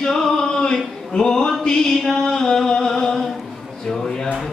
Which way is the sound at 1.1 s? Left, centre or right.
Centre.